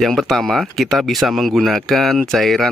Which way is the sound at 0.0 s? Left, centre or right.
Centre.